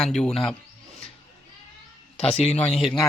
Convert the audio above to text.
านอยู่นะครับ ถ้าซีรีส์น้อยยังเฮ็ดงาน